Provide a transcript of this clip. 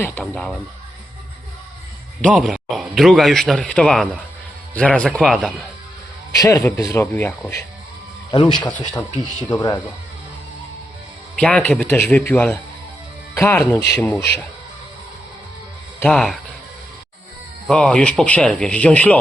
Ja tam dałem. Dobra, o, druga już narychtowana. Zaraz zakładam. Przerwę by zrobił jakąś. Eluśka coś tam pichci dobrego. Piankę by też wypił, ale karnąć się muszę. Tak. O, już po przerwie. Zdziąślą.